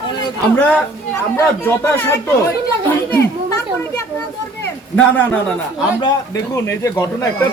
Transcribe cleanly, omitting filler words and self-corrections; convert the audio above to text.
আমরা আমরা যথাসাধ্য, না না না না না, আমরা দেখুন এই যে ঘটনা একটা।